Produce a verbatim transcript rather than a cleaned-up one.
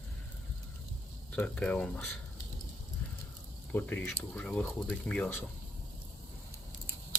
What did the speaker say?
Таке у нас потрішки вже виходить м'ясо.